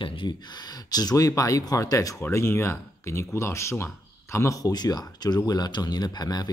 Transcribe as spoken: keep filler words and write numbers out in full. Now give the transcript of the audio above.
骗局。之所以把一块带戳的银元给你估到十万，他们后续啊，就是为了挣你的拍卖费。